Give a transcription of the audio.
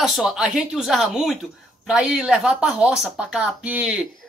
Olha só, a gente usava muito para ir levar para roça, para capir.